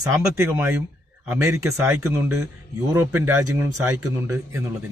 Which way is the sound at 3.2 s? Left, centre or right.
Right.